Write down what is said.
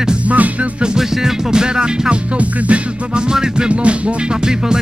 Mom's intuition for better household conditions, but my money's been long lost. I feel for.